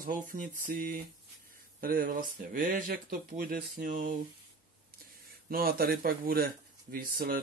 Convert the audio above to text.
S houfnicí. Tady je vlastně věž, jak to půjde s ní. No a tady pak bude výsledek.